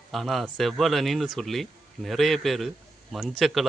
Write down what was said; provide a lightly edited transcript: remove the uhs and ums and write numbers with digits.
ஆனால் செவ்வழனின்னு சொல்லி நிறைய பேர் மஞ்சள்.